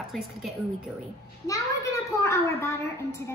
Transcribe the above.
That place could get ooey gooey. Now we're gonna pour our batter into the